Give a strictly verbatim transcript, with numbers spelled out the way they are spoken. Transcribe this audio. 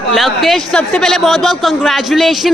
Lokesh, सबसे पहले बहुत बहुत कंग्रेचुलेशन।